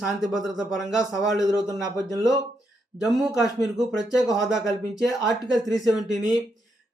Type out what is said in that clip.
శాంతి భద్రత పరంగా సవాళ్లు ఎదురవుతున్న నేపథ్యంలో జమ్మూ కాశ్మీర్కు ప్రత్యేక హోదా కల్పించే ఆర్టికల్ 370ని